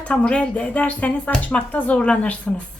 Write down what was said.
Hamur elde ederseniz açmakta zorlanırsınız.